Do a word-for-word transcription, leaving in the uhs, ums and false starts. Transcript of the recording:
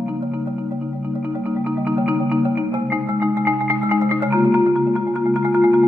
(no speech)